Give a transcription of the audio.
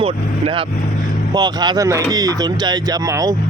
หมดนะครับ พ่อค้าท่านไหนที่สนใจจะเหมา